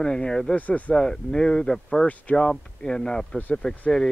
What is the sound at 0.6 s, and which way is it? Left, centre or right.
Speech, left.